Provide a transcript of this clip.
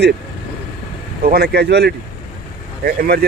ওখানে casualty, emergency.